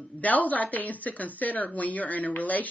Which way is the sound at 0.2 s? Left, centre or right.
Left.